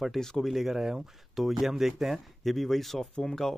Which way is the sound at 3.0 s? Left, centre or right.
Centre.